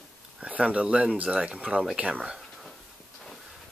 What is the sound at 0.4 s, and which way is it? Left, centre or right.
Speech, right.